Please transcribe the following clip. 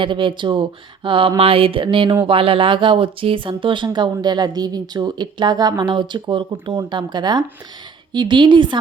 నెరవేర్చు, నేను వాళ్ళలాగా వచ్చి సంతోషంగా ఉండేలా దీవించు, ఇట్లాగా మనం వచ్చి కోరుకుంటూ ఉంటాం కదా. దీనికి.